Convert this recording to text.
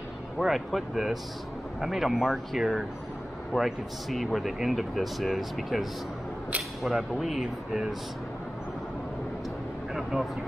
Where I put this, I made a mark here where I could see where the end of this is, because what I believe is, I don't know if you